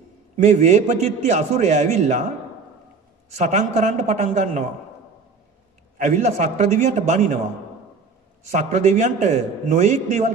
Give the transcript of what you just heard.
මේ වේපචිත්ති අසුරයා ඇවිල්ලා සටන් කරන්න පටන් ගන්නවා. ඇවිල්ලා ශක්‍ර දෙවියන්ට බනිනවා. ශක්‍ර දෙවියන්ට නොයෙක් දේවල්.